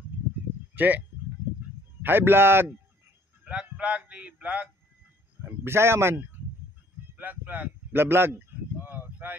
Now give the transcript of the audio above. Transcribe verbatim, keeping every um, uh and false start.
Che. Hi vlog. Vlog, vlog, di vlog. Bisaya man. Vlog, vlog. Vlog vlog. Oh, say.